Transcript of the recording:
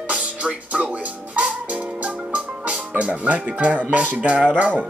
Straight blew it. And I like the clown mask you got on.